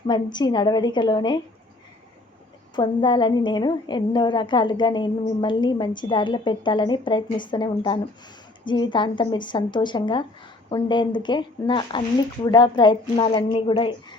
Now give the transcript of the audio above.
మంచి నడవడికలోనే పొందాలని నేను ఎన్నో రకాలుగా నేను మిమ్మల్ని మంచి దారిలో పెట్టాలని ప్రయత్నిస్తూనే ఉంటాను. జీవితాంతం మీరు సంతోషంగా ఉండేందుకే నా అన్నీ కూడా ప్రయత్నాలన్నీ కూడా.